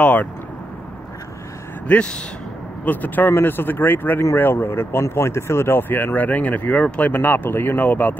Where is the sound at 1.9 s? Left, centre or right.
Centre.